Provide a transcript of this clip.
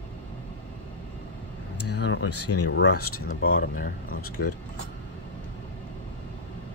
Yeah, I don't really see any rust in the bottom there. That looks good.